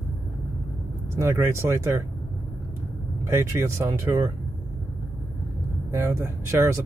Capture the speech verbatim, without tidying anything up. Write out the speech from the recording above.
Isn't that a great sight there? Patriots on tour. Now the sheriff's.